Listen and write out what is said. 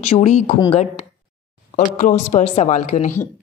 चूड़ी, घूंघट और क्रॉस पर सवाल क्यों नहीं?